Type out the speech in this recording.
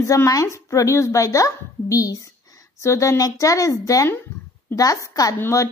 Benzamines produced by the bees. So the nectar is then thus converted.